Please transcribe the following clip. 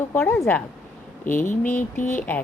করা যাক। এই মেয়েটি।